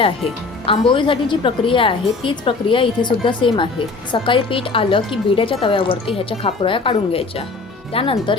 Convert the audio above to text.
आहे. आंबोळीसाठी जी प्रक्रिया आहे तीच प्रक्रिया इथे सुद्धा सेम आहे. सकाळी पीठ आलं की बिड्याच्या तव्यावरती ह्याच्या खापरोळ्या काढून घ्यायच्या. त्यानंतर.